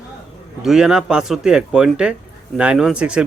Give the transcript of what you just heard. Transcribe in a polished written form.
2 আনা 5 রতি 1 পয়েন্টে 916-এর।